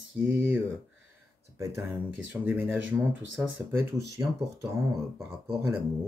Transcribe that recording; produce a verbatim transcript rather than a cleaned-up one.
Euh, ça peut être une question de déménagement, tout ça, ça peut être aussi important euh, par rapport à l'amour.